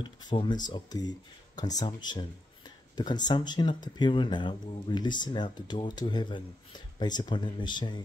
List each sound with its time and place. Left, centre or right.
0.0 s speech: centre